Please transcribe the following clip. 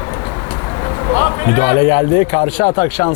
Müdahale geldi. Karşı atak şansı.